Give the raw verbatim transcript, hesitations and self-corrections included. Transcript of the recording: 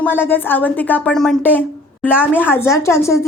मग लगेच अवंतिका पण म्हणते, तुला आम्ही हजार चान्सेस.